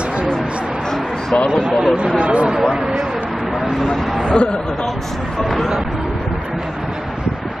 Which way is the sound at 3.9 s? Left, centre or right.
Centre.